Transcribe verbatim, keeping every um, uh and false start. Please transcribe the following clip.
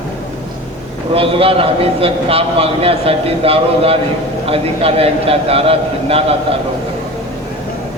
रोजगार हमीचं काम मागण्यासाठी दारोदार अधिकाऱ्यांच्या दारात हिंडणारा तालुका.